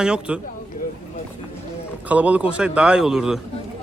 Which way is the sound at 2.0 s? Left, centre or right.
Centre.